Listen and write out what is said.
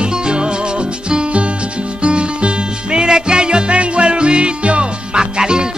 Mire que yo tengo el bicho más caliente.